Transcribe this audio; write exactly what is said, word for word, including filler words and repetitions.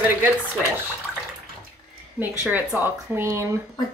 Give it a good swish. Make sure it's all clean.